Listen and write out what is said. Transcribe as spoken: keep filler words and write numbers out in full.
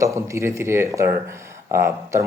তখন ধীরে ধীরে তার তার।